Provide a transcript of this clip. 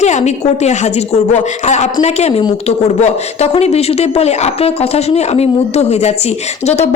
আমি কোর্টে হাজির করব আর আপনাকে আমি মুক্ত করব। তখনই বিশুদেব বলে, আপনার কথা শুনে আমি মুগ্ধ হয়ে যাচ্ছি। যত।